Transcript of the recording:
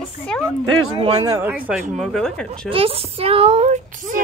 There's one that looks like Mocha. Look at Chip. Just so.